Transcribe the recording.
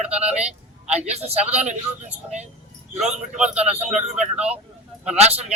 పెడతానని ఆయన చేసిన శపథాన్ని నిరూపించుకుని ఈ రోజు ముఖ్యమంత్రి తన అసెంబ్లీ అడుగు పెట్టడం మన రాష్ట్రానికి.